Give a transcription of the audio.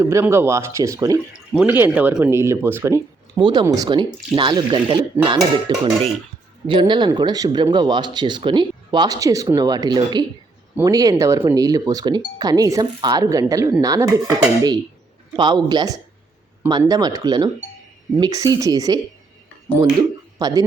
శుభ్రంగా వాష్ చేసుకొని మునిగేంత వరకు నీళ్లు పోసుకొని మూత మూసుకొని 4 గంటలు నానబెట్టుకోండి. జొన్నలను కూడా శుభ్రంగా వాష్ చేసుకొని వాష్ చేసుకున్న వాటిలోకి మునిగేంత వరకు నీళ్లు పోసుకొని కనీసం 6 గంటలు నానబెట్టుకోండి. పావు గ్లాస్ మందం అటుకులను మిక్సీ చేసే ముందు 10.